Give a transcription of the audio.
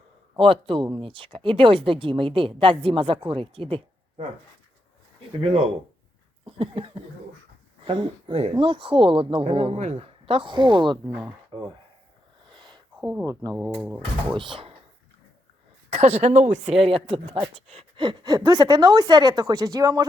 От умнічка. Іди ось до Діми, йди, дасть Діма закурить, іди. На. Чи тобі нову? Та не, Ну, холодно в та голову. Нормально. Та холодно. О. Холодно в голову. Ось. Каже, нову сигарету дать. Дуся, ти нову сигарету хочеш? Діма може.